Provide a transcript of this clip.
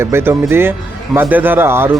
79, మధ్య ధర 6.